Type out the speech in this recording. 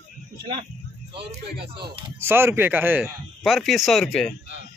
100 रुपये का है, पर पीस 100 रुपये।